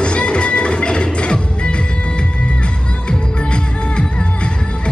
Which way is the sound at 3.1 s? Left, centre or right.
Left.